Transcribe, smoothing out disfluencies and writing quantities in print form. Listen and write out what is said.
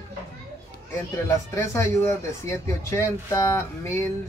Entre las tres ayudas de 780, 1000.